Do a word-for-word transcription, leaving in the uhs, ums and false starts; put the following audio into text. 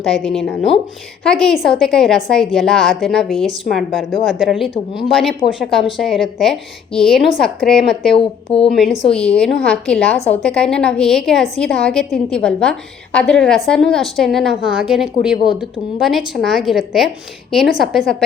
ಇದ್ದೀನಿ ನಾನು. ಹಾಗೆ ಈ ಸೌತೆಕಾಯಿ ರಸ ಇದೆಯಲ್ಲ, ಅದನ್ನು ವೇಸ್ಟ್ ಮಾಡಬಾರ್ದು. ಅದರಲ್ಲಿ ತುಂಬಾ ಪೋಷಕಾಂಶ ಇರುತ್ತೆ. ಏನು ಸಕ್ಕರೆ ಮತ್ತು ಉಪ್ಪು ಮೆಣಸು ಏನೂ ಹಾಕಿಲ್ಲ. ಸೌತೆಕಾಯಿನ ನಾವು ಹೇಗೆ ಹಸಿದ ಹಾಗೆ ತಿಂತೀವಲ್ವ, ಅದರ ರಸನೂ ಅಷ್ಟೇ ನಾವು ಹಾಗೇ ಕುಡಿಬೋದು. ತುಂಬಾ ಚೆನ್ನಾಗಿರುತ್ತೆ. ಏನು ಸಪ್ಪೆ ಸಪ್ಪೆ.